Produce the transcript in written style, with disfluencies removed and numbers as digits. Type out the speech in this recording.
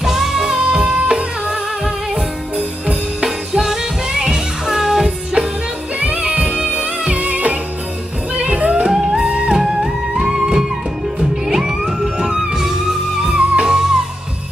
Trying to be, I was trying to be with you.